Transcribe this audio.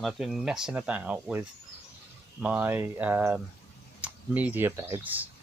I've been messing about with my media beds.